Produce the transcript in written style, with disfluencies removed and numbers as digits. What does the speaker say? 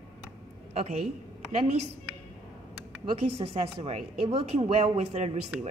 Okay, let me working successfully. It working well with the receiver.